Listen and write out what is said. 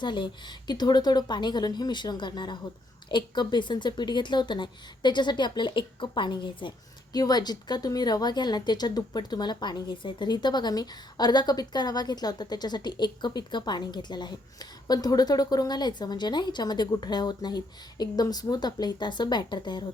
झाले की थोडं थोडं पाणी घालून हे मिश्रण करणार आहोत. 1 कप बेसनचं पीठ घेतलं होतं ना, त्याच्यासाठी आपल्याला 1 कप पाणी घ्यायचं आहे किंवा जितका तुम्ही रवा घ्याल ना त्याच्या दुप्पट तुम्हाला पाणी घ्यायचं आहे. तर इथं बघा, मी अर्धा कप इतका रवा घेतला होता, त्याच्यासाठी 1 कप इतकं पाणी घेतलेलं आहे. पण थोडं थोडं करून घालायचं म्हणजे ना ह्याच्यामध्ये गुठळ्या होत नाहीत, एकदम स्मूथ आपलं इथं असं बॅटर तयार होतं.